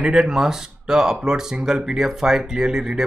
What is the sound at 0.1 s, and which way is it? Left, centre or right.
Speech, centre.